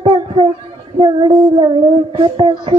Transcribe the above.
Lovely, lovely.